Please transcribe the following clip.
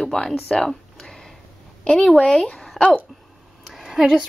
One. So anyway, oh, I just